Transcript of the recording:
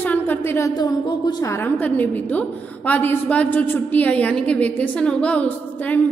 करते रहते हो, उनको कुछ आराम करने भी दो। और इस बार जो छुट्टी है यानी कि वेकेशन होगा उस टाइम।